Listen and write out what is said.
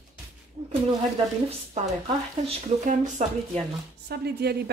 نكملوا هكذا بنفس الطريقة حتى نشكلوا كامل الصابلي ديالنا. الصابلي ديالي.